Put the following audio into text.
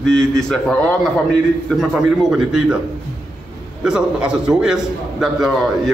Die zegt van, oh, mijn familie, dus mijn familie mogen niet eten. Dus als het zo is dat je